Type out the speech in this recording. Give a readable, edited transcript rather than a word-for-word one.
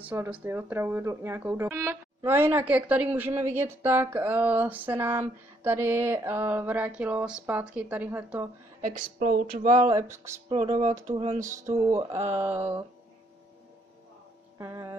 Docela dost otravuju nějakou dobu. No a jinak, jak tady můžeme vidět, tak se nám tady vrátilo zpátky tadyhleto explode wall, explodovat tuhle tu.